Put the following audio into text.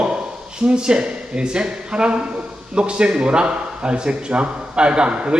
흰색, 회색, 파랑, 녹색, 노랑, 갈색, 주황, 빨강 등의.